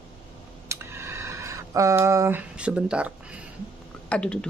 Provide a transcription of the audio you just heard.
Sebentar. Aduh, duh.